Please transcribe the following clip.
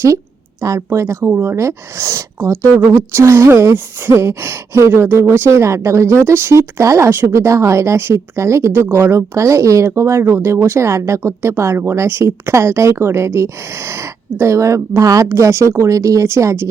তারপরে দেখো উনুনে কত রোদ চলে এসছে, এই রোদে বসেই রান্না করছি। যেহেতু শীতকাল অসুবিধা হয় না শীতকালে, কিন্তু গরমকালে এরকম আর রোদে বসে রান্না করতে পারবো না, শীতকালটাই করে নিই। তো এবার ভাত গ্যাসে করে নিয়েছি আজকে।